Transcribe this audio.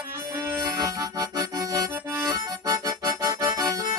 (no speech)